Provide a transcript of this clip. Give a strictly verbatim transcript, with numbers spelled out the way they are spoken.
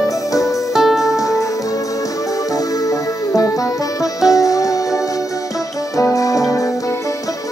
(no speech)